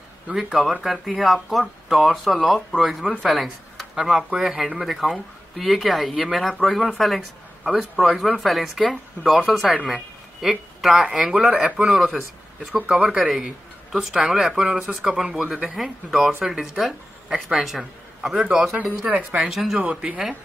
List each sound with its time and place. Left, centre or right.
0.3 s speech: centre
3.7 s a sound: centre
4.2 s speech: centre
14.0 s a woman's voice: centre
15.0 s a woman's voice: centre
19.0 s speech: right
19.5 s speech: centre
19.8 s a woman's voice: right